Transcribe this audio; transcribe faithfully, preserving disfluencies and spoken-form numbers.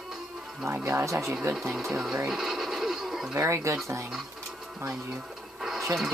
My God, it's actually a good thing, too. A very, a very good thing, mind you. Shouldn't be.